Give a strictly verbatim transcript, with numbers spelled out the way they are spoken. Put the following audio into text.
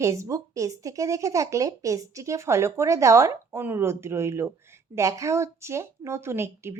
Facebook page থেকে দেখে থাকলে পেজটিকে ফলো করে দেওয়ার অনুরোধ রইল। দেখা হচ্ছে নতুন একটি।